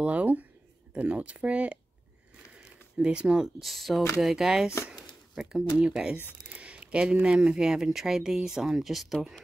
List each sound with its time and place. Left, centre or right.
0.0 s speech: right
3.0 s speech: centre